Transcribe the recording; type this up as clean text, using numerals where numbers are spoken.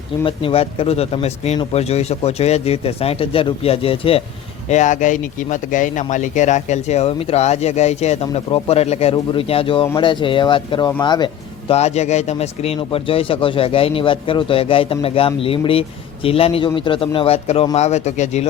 કિંમતની વાત કરું તો તમે સ્ક્રીન ઉપર જોઈ શકો છો એ જ રીતે 60,000 રૂપિયા જે છે એ આ ગાયની કિંમત ગાયના માલિકે રાખેલ છે. હવે મિત્રો, આ જે ગાય છે તમને પ્રોપર એટલે કે રૂબરૂ ક્યાં જોવા મળે છે એ વાત કરવામાં આવે તો આ જે ગાય તમે સ્ક્રીન ઉપર જોઈ શકો છો એ ગાયની વાત કરું તો એ ગાય તમને ગામ લીમડી, જિલ્લાની જો મિત્રો તમને વાત કરવામાં આવે તો કે જિલ્લો.